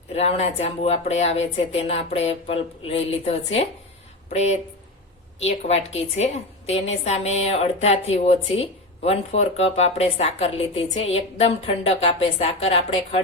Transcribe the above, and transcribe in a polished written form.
રાવણા જાંબુ આપણે આવે છે, તેનો આપણે પલ્પ લઈ લીધો છે. આપણે એક વાટકી છે, તેની સામે અડધાથી ઓછી 1/4 કપ આપણે સાકર લીધી છે. એકદમ ઠંડક આપે સાકર. આપણે.